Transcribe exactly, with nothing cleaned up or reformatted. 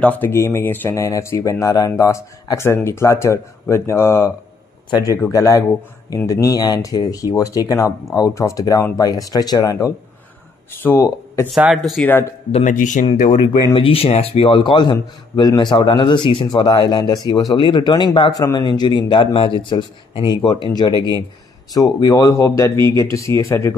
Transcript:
Of the game against Chennaiyin F C when Narayan Das accidentally clattered with uh, Federico Gallego in the knee, and he, he was taken up out of the ground by a stretcher and all. So it's sad to see that the magician, the Uruguayan magician as we all call him, will miss out another season for the Highlanders. He was only returning back from an injury in that match itself, and he got injured again. So we all hope that we get to see Federico